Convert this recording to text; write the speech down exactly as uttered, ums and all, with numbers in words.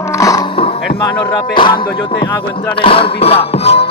Hermano, rapeando, yo te hago entrar en órbita.